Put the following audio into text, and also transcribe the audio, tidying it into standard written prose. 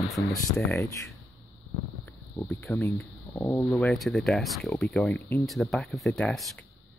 From the stage will be coming all the way to the desk. It will be going into the back of the desk.